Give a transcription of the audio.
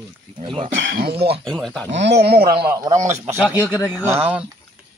Aing Mau Aing nu eta. Mau urang mah geus pesan. Kieu kieu kieu. Naon?